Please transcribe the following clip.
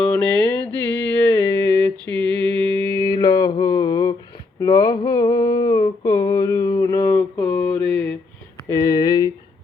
দিয়েছি। লহ লহ করুণ করে এই।